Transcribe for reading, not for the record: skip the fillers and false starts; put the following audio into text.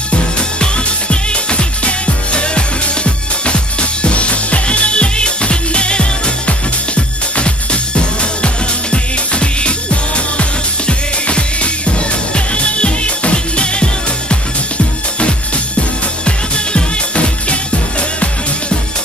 Gonna stay together. Better late than never. Your love makes me wanna stay. Better late than never. Build a life together.